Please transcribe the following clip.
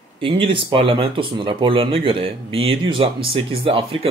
İngiliz Parlamentosu'nun raporlarına göre 1768'de Afrika'da.